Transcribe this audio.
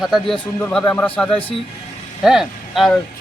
ছাতা দিয়ে সুন্দরভাবে আমরা সাজাইছি। হ্যাঁ, আর।